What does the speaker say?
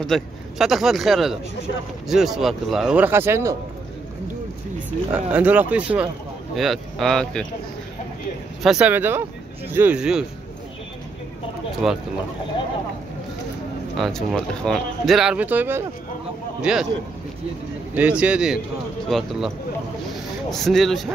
يحفظك. شحال عطاك في هذا الخير هذا؟ جوج تبارك الله. الورقات عنده؟ عنده la puce ياك. هاكا. شحال سامع دابا؟ جوج جوج تبارك الله. ها أنتم الاخوان. دير عربي طيب هذا؟ ديالك؟ ديال تيادين تبارك الله. السن ديالو شحال؟